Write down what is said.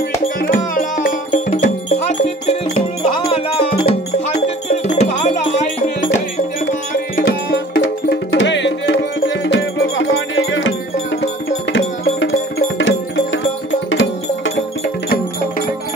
विकराळा, हाती त्रिशूळ भाला, हाती त्रिशूळ भाला, आईने दैत्य मारिला. जय देव जय देव भवानी.